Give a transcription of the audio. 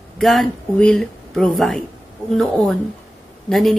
God will provide. Kung noon,